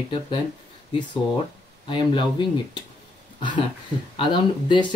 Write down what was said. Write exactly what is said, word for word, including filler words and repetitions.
Than the sword. I am loving it. അതാണ് ഉദ്ദേശിച്ചത്.